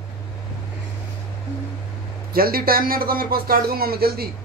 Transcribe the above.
जल्दी, टाइम नहीं रहता मेरे पास, काट दूंगा मैं जल्दी।